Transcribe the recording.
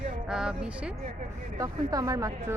20-এ, তখন তো আমার মাত্র।